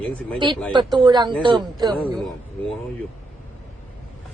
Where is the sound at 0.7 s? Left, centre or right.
Centre.